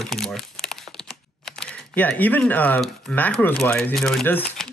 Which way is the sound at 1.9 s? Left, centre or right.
Left.